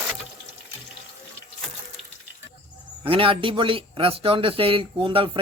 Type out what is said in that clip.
അങ്ങനെ അടിപൊളി റെസ്റ്റോറൻറ്റ് സ്റ്റൈലിൽ കൂന്തൽ ഫ്രൈ.